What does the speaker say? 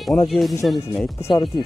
同じエディションですね。XRT。